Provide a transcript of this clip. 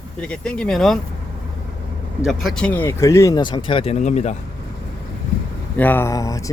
이렇게 당기면은 이제 파킹이 걸려 있는 상태가 되는 겁니다. 야,